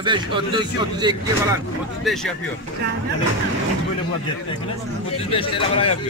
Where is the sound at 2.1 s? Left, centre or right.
Centre.